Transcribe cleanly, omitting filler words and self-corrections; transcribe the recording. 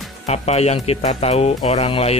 Apa yang kita tahu orang lain.